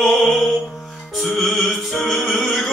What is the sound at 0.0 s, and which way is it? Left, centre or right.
Music, left.